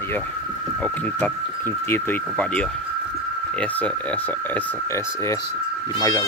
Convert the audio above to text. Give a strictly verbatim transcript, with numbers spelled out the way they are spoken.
Aí, ó. Ó o quinta, quinteto aí pra parir, ó. Essa, essa, essa, essa, essa. E mais a